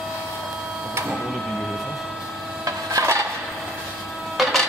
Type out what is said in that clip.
Das ist mal ohne Biegehilfe.